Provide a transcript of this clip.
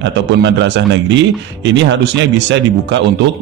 ataupun madrasah negeri ini harusnya bisa dibuka untuk